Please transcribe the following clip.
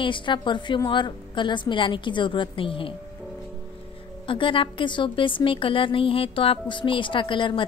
Extra perfume और colours मिलाने की ज़रूरत नहीं है। अगर आपके सोप बेस में कलर नहीं है तो आप उसमें एक्स्ट्रा कलर मत।